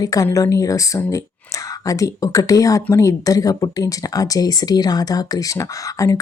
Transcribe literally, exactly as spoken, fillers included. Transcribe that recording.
కళ్ళలో నీరు వస్తుంది. అది ఒకటే ఆత్మను ఇద్దరిగా పుట్టించిన ఆ జై శ్రీ రాధాకృష్ణ అని.